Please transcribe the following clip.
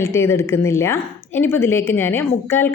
Melt ചെയ്തെടുക്കുന്നില്ല. ഇനിയിപ്പോൾ ഇതിലേക്ക് ഞാൻ 3/4